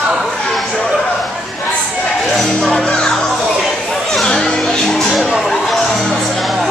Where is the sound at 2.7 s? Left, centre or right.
Centre.